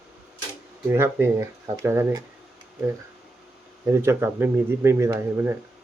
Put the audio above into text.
นี่ครับนี่ขาดจอยแล้วนี่ เดี๋ยวจะกลับไม่มีดิสไม่มีอะไรเห็นไหมเนี่ย